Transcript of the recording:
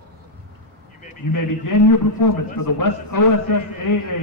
You may begin your performance for the West OSSAA